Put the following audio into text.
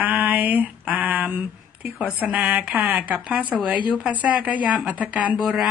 ตามที่โฆษณาค่ะ กับผ้าเสวยยุพระแทรกและยามอัฐการโบราณ